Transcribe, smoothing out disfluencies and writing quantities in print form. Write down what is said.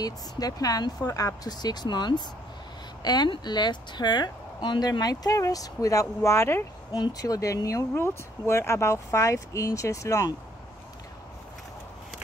The plant for up to 6 months and left her under my terrace without water until the new roots were about 5 inches long.